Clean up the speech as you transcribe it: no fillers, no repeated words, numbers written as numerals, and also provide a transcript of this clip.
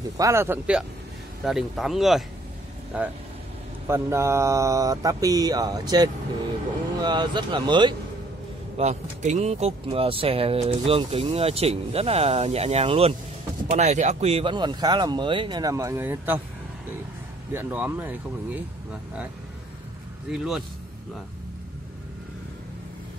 Thì quá là thuận tiện, gia đình 8 người. Đấy. Phần tapi ở trên thì cũng rất là mới. Vâng, kính cụp xẻ gương kính chỉnh rất là nhẹ nhàng luôn. Con này thì ắc quy vẫn còn khá là mới nên là mọi người yên tâm. Điện đóm này không phải nghĩ. Vâng, đấy. Zin luôn. Vâng.